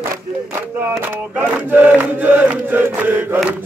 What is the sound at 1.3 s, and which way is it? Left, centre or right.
Chant, right.